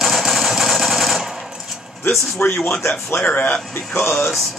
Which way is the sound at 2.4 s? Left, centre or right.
Left.